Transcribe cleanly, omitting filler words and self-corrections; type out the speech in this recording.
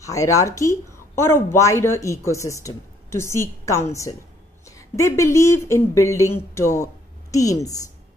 hierarchy or a wider ecosystem to seek counsel. They believe in building teams.